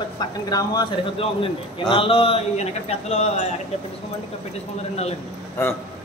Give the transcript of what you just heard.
పక్కన గ్రామం సరిహద్దులో ఉందండి. ఇన్నాళ్ళు వెనక పెద్దలు ఎక్కడ పెట్టేసుకోమంటే ఇక్కడ పెట్టేసుకున్నారండి వాళ్ళండి.